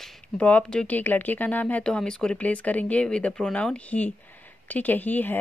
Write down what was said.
Bob जो कि एक लड़के का नाम है, तो हम इसको रिप्लेस करेंगे with the pronoun ही, ठीक है।